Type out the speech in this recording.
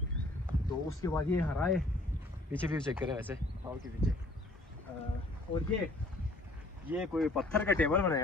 तो उसके बाद ये हरा है, पीछे भी चेक करें वैसे के पीछे। और ये कोई पत्थर का टेबल बनाया।